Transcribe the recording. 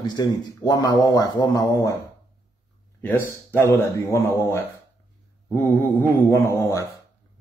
Christianity. One man, one wife, one man, one wife. Yes, that's what they're doing. One man, one wife. Who, one man, one wife?